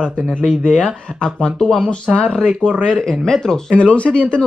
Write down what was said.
Para tener la idea a cuánto vamos a recorrer en metros. En el 11 dientes nos